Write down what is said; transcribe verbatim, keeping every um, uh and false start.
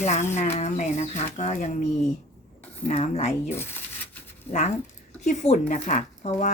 ล้างน้ำไปนะคะ ก็ยังมี น้ำไหลอยู่ ล้างที่ฝุ่นนะคะ เพราะว่า